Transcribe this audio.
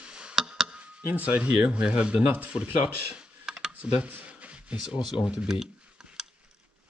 Inside here we have the nut for the clutch, so that is also going to be